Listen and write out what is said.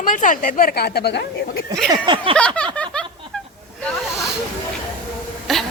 Normal चालतायत बरं का आता बघा.